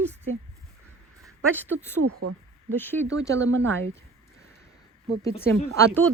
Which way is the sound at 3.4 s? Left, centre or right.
Right.